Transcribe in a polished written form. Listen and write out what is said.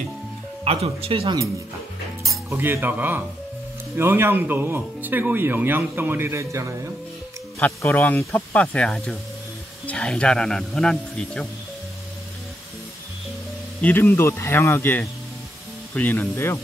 아주 최상입니다. 거기에다가 영양도 최고의 영양덩어리라잖아요. 밭고랑 텃밭에 아주 잘 자라는 흔한 풀이죠. 이름도 다양하게 불리는데요.